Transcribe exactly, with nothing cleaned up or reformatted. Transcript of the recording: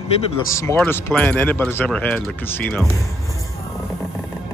Maybe the smartest plan anybody's ever had in the casino.